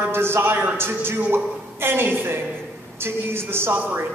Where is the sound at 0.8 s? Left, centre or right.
Right.